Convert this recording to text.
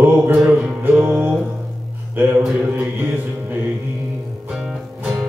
Oh, girl, you know that really isn't me.